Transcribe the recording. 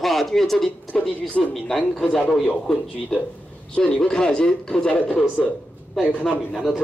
话，因为这个地区是闽南客家都有混居的，所以你会看到一些客家的特色，那也会看到闽南的特。